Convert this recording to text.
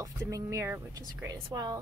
Self-dimming mirror, which is great as well.